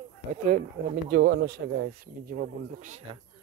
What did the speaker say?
Ito, medyo ano siya guys, medyo mabundok siya.